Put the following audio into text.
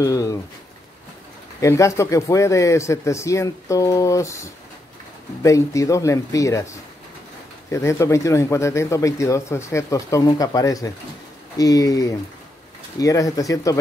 El gasto que fue de 722 lempiras. 721, 50, 722. Ese tostón nunca aparece. Y era 720.